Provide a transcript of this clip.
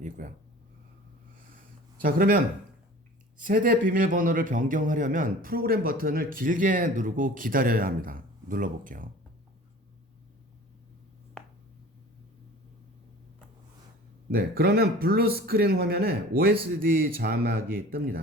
이고요. 자, 그러면 세대 비밀번호를 변경하려면 프로그램 버튼을 길게 누르고 기다려야 합니다. 눌러볼게요. 네, 그러면 blue screen 화면에 OSD 자막이 뜹니다.